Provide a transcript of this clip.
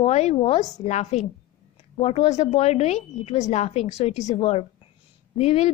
Boy was laughing. What was the boy doing? It was laughing, so it is a verb. We will